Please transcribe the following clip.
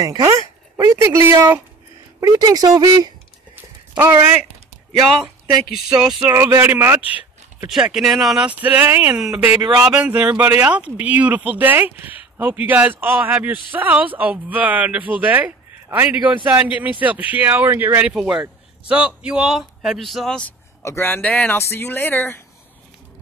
Huh? What do you think, Leo? What do you think, Sophie? All right, y'all, thank you so, so very much for checking in on us today and the baby Robins and everybody else. Beautiful day. I hope you guys all have yourselves a wonderful day. I need to go inside and get myself a shower and get ready for work. So, you all have yourselves a grand day, and I'll see you later.